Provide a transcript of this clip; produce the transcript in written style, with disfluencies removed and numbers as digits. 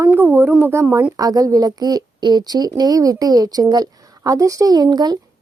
4 ஒருமுக மண் அகல் விளக்கு ஏற்றி நெய் விட்டு ஏற்றுங்கள். அதிர்ஷ்ட எண்கள்.